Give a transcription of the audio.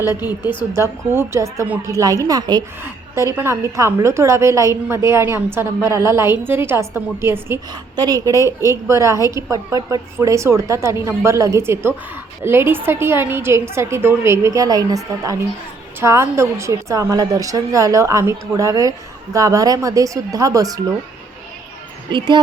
की इथे सुद्धा खूप जास्त मोठी लाईन आहे, तरी पण आम्ही थांबलो थोडा वेळ लाईनमध्ये आणि आमचा नंबर आला. लाईन जरी जास्त मोठी असली तरी इकडे एक बरं आहे की पटपट पट पुढे सोडतात आणि नंबर लगेच येतो. लेडीजसाठी आणि जेंट्ससाठी दोन वेगवेगळ्या लाईन असतात. आणि छान दगडूशेठचं आम्हाला दर्शन झालं. आम्ही थोडा वेळ गाभाऱ्यामध्ये सुद्धा बसलो. इथे.